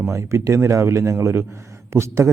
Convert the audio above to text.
പിറ്റേന്ന് രാവിലെ ഞങ്ങളൊരു പുസ്തക.